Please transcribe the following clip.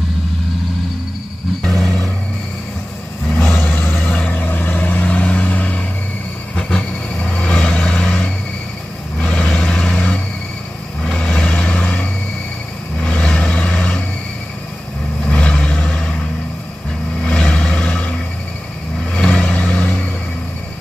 (no speech)